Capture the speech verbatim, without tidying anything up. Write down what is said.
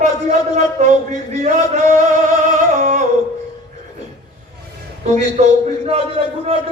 বাঁচিয়ে দেওয়ার তৌফিক দিয়া দাও। তুমি তৌফিক না দিলে গুনাহ।